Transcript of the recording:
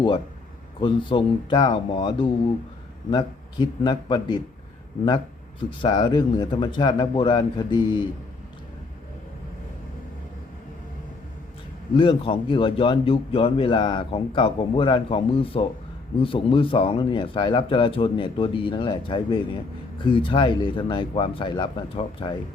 วจ คนทรงเจ้าหมอดู นักคิดนักประดิษฐ์ นักศึกษาเรื่องเหนือธรรมชาติ นักโบราณคดี เรื่องของเกี่ยวกับย้อนยุคย้อนเวลาของเก่าของโบราณของมือ สงมือสองเนี่ยสายลับจราชนเนี่ยตัวดีนั่นแหละใช้เวนี้คือใช่เลยทนายความสายลับนะชอบใช้